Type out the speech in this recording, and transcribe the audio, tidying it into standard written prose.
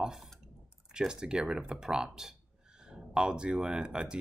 Off just to get rid of the prompt. I'll do a